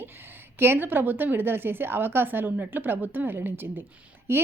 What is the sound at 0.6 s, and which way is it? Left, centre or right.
A woman's voice, right.